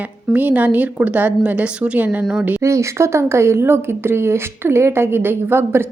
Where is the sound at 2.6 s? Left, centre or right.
Right.